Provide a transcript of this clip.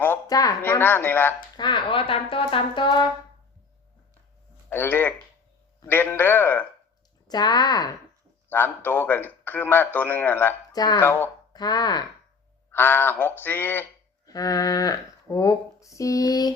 6 จ้า มีนานี่แหละ ค่ะ อ๋อ ตามต่อ ตามต่อ เลขเด่นเด้อ จ้า สามตัวก็คือมาตัวหนึ่งนั่นแหละ จ้า คือเก่า ค่ะ 564 564